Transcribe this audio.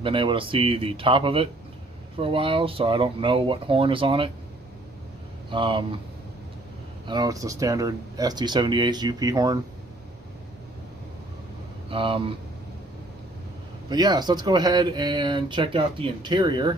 Been able to see the top of it for a while, so I don't know what horn is on it. I know it's the standard SD70ACe UP horn. But yeah, so let's go ahead and check out the interior.